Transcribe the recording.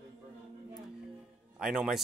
I know my